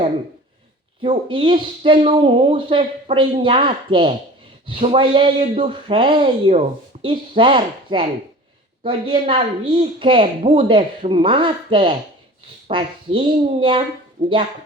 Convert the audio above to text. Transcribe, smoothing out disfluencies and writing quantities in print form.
Цю істину мусиш прийняти своєю душею і серцем. Тоді навіки будеш мати спасіння, як.